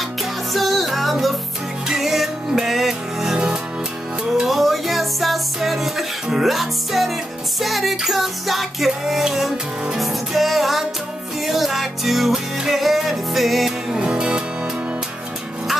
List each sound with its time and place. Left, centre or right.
0.2 s music: centre
13.9 s music: centre